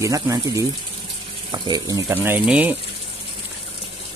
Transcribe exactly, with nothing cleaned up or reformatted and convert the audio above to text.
Jinak nanti dipakai ini karena ini.